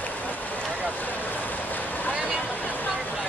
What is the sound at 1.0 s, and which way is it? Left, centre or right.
Vehicle, left.